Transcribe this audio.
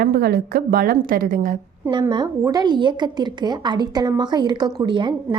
நரம்புகளுக்கு பலம் தருதுங்க. நம்ம உடல் இயக்கத்திற்கு அடித்தளமாக இருக்கக்கூடிய.